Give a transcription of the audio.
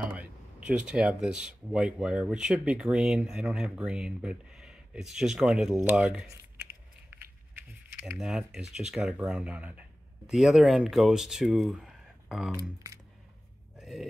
Now I just have this white wire, which should be green. I don't have green, but it's just going to the lug, and that is just got a ground on it. The other end goes to